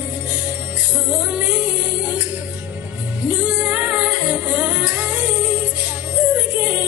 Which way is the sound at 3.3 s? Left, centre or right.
Centre.